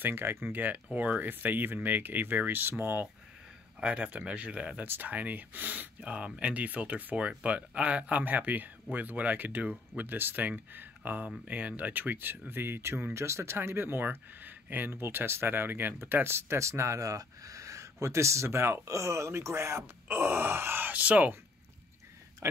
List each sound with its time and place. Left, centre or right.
0.0 s speech: right
3.8 s speech: right
4.8 s speech: right
22.4 s speech: right